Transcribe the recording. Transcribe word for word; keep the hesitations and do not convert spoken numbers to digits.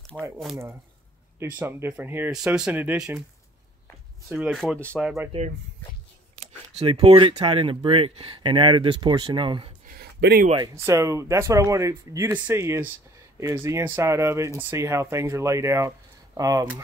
Might wanna do something different here. So it's an addition. See where they poured the slab right there? So they poured it, tied in the brick, and added this portion on. But anyway, so that's what I wanted you to see is, is the inside of it and see how things are laid out. Um,